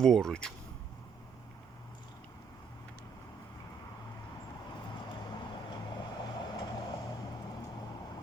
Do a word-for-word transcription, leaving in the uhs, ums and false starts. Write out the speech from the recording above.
Праворуч.